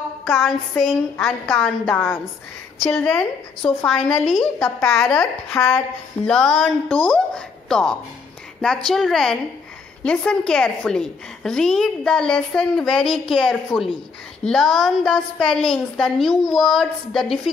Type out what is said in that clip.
Can't sing and can't dance. Children, so finally the parrot had learned to talk. Now children, listen carefully. Read the lesson very carefully. Learn the spellings, the new words, the difficult.